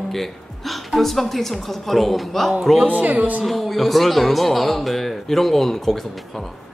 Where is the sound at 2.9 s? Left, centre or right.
Right.